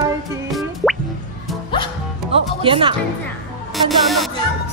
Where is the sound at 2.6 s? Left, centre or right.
Centre.